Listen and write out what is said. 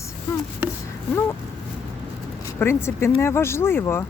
Ну, в принципі, не важливо.